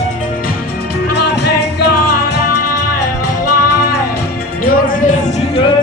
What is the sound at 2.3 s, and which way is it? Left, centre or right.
Music, left.